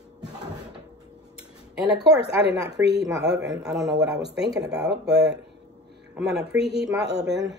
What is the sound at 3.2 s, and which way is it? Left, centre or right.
Speech, right.